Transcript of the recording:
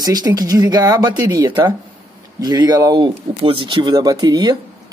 Vocês têm que desligar a bateria, tá? Desliga lá o positivo da bateria.